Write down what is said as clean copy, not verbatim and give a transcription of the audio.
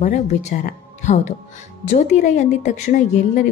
ವಿಚಾರ. ಹೌದು, ಜ್ಯೋತಿ ರೈ ಅಂದಿದ ತಕ್ಷಣ ಎಲ್ಲರಿಗೂ.